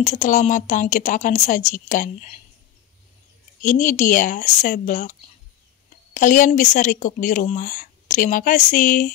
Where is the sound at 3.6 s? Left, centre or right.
Left.